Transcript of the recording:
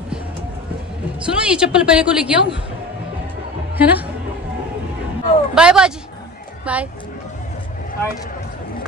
सुनो, ये चप्पल पहले को लेके आऊँ, है ना? बाय बाजी, बाय।